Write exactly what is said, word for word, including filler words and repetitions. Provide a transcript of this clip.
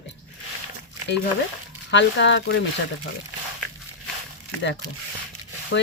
এইভাবে হালকা করে মেশাতে হবে। দেখো। হয়ে।